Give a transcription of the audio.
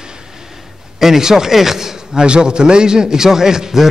En ik zag echt, hij zat het te lezen, ik zag echt de